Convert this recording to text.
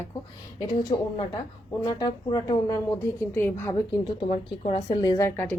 দেখো, এটা হচ্ছে ওড়নাটা। ওড়নাটা পুরাটা ওড়নার মধ্যে কিন্তু এভাবে কিন্তু তোমার কি করা আছে, লেজার কাটিং।